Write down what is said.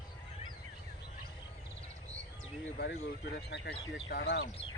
এদিকে বাড়ি ঘর করে থাকা কি একটা আরাম।